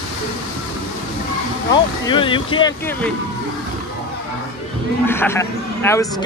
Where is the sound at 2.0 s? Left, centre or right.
Centre.